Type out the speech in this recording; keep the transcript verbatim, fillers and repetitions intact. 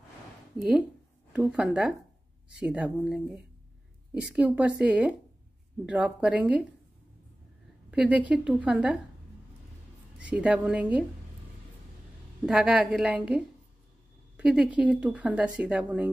ये टू फंदा सीधा बुन लेंगे। इसके ऊपर से ये ड्रॉप करेंगे। फिर देखिए टू फंदा सीधा बुनेंगे, धागा आगे लाएंगे। फिर देखिए ये टू फंदा सीधा बुनेंगे।